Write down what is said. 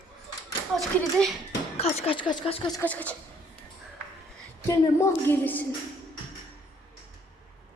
Aç kilidi. Kaç kaç kaç kaç kaç kaç kaç. Gelme mal gelirsin.